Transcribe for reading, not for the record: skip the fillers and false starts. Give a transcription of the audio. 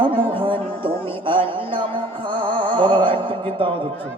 মহান, তুমি আল্লাহ মহান। মৌলানা একদম কিন্তু আওয়াজ হচ্ছে।